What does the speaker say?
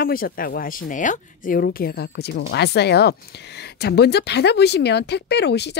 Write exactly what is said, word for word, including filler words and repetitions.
담으셨다고 하시네요. 그래서 요렇게 해갖고 지금 왔어요. 자, 먼저 받아보시면 택배로 오시죠.